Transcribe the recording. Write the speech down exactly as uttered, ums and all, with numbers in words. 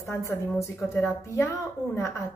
Stanza di musicoterapia, una.